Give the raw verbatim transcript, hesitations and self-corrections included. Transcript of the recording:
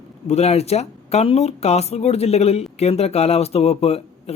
ബുധനാഴ്ച കണ്ണൂർ, കാസർഗോഡ് ജില്ലകളിൽ കേന്ദ്ര കാലാവസ്ഥാ വകുപ്പ്.